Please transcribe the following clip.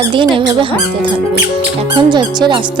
দিন এভাবে হাঁটতে থাকবে। এখন যাচ্ছে রাস্তা।